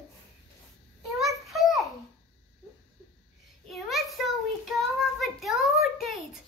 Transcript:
It was play. It was so we go over those days.